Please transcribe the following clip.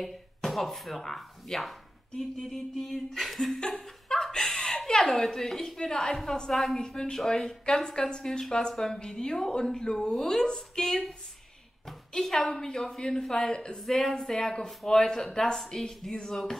Kopfhörer. Ja. Ja Leute, ich würde einfach sagen, ich wünsche euch ganz, ganz viel Spaß beim Video und los geht's! Ich habe mich auf jeden Fall sehr, sehr gefreut, dass ich diese